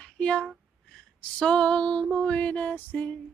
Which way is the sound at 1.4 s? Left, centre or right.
Centre.